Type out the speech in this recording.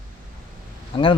അങ്ങനെ.